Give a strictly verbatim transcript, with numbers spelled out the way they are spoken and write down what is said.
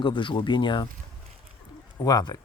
Wyżłobienia ławek.